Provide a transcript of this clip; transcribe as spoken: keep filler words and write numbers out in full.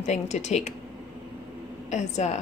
Thing to take as a